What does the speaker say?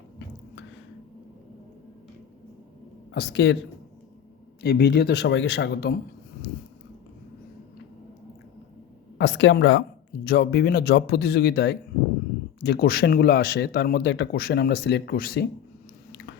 আজকের এই ভিডিওতে সবাইকে স্বাগতম। আজকে আমরা বিভিন্ন জব প্রতিযোগিতায় যে কোশ্চেনগুলো আসে তার মধ্যে একটা কোশ্চেন আমরা সিলেক্ট করছি।